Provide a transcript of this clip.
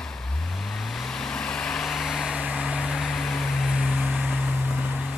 (no speech)